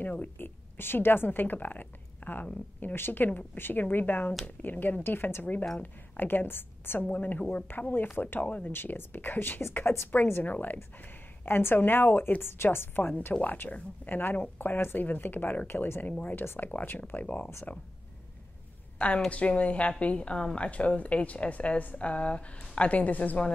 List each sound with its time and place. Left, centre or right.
0.4 s a woman's voice: left
7.1 s speech: left
8.7 s speech: left
10.1 s speech: left
11.0 s speech: left
13.3 s speech: left
17.1 s a woman's voice: left
18.9 s a woman's voice: left